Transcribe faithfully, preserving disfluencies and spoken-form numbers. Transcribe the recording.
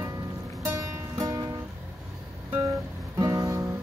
(no speech)